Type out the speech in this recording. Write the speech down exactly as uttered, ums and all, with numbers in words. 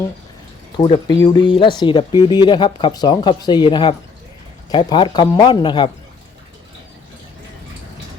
ทู ดับเบิลยู ดี และ สี่ ดับเบิลยู ดี นะครับ ขับ สอง ขับ สี่ นะครับ ใช้ part common นะครับ